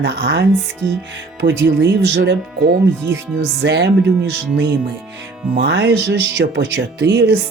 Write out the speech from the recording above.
Ханаанській поділив жеребком їхню землю між ними, майже що по 400.